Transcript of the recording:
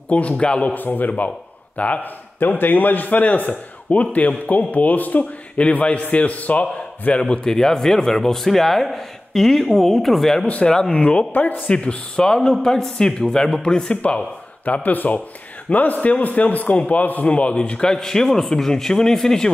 Conjugar a locução verbal, tá? Então tem uma diferença. O tempo composto, ele vai ser só verbo ter e haver, verbo auxiliar, e o outro verbo será no particípio, só no particípio, o verbo principal, tá, pessoal? Nós temos tempos compostos no modo indicativo, no subjuntivo e no infinitivo.